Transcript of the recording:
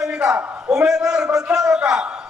का? उमेदवार बदलावं का?